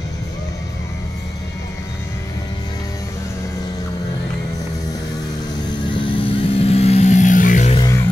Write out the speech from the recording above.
(no speech)